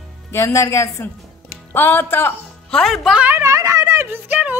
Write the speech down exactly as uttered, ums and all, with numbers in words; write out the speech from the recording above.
Gönder gelsin. Aa, ta- hayır, hayır, hayır, hayır, hayır. Rüzgar.